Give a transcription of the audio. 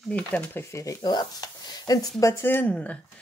Mes thèmes préférés. Hop! Une petite bottine.